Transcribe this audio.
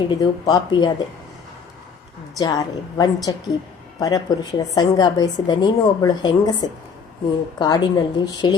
ಹಿಡಿದು ಪಾಪಿಯಾದೆ. ಜಾರೆ, ವಂಚಕಿ, ಪರಪುರುಷನ ಸಂಗ ಬಯಸಿದ ನೀನು ಒಬ್ಬಳು ಹೆಂಗಸೆ. ನೀನು ಕಾಡಿನಲ್ಲಿ.